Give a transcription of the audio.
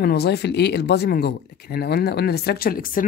من وظائف الايه؟ ال body من جوه. لكن هنا قلنا ال structure ال external.